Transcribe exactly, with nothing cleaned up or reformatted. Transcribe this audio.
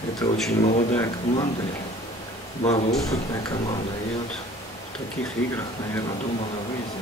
Это очень молодая команда, малоопытная команда. И вот в таких играх, наверное, дома на выезде.